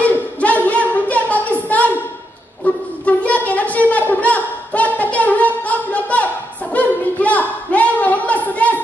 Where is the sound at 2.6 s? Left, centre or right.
Centre.